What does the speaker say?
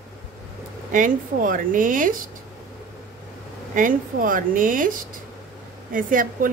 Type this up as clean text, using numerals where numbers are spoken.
N for nest, N for nest. ऐसे आपको।